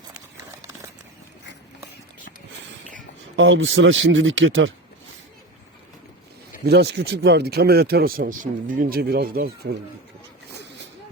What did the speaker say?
Al bu sıra şimdilik yeter. Biraz küçük verdik ama yeter o sana şimdi. Büyüyünce biraz daha sonra.